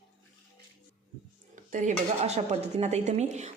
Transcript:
तर हे बघा, अशा पद्धतीने आता इथं मी